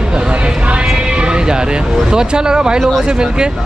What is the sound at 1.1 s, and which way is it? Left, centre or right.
Speech, right.